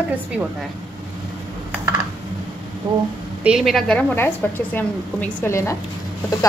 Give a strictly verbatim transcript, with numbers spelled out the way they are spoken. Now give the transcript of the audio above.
Crispy होता है। तो तेल मेरा गर्म हो रहा है, इसको अच्छे से हमको मिक्स कर लेना है, मतलब।